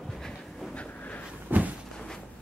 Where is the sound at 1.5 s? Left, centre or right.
Right.